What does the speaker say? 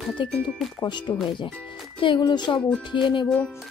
উঠাতে কিন্তু খুব কষ্ট হয়ে যায়। তো এগুলো সব উঠিয়ে নেব।